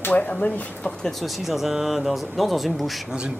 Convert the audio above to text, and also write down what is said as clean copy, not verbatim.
Ouais, un magnifique portrait de saucisse dans une bouche. Dans une